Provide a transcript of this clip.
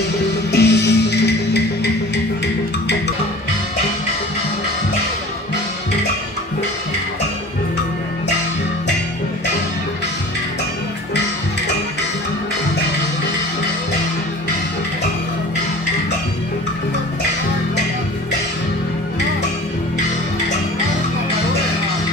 (no speech)